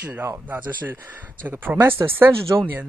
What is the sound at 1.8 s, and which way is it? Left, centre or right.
Speech, right.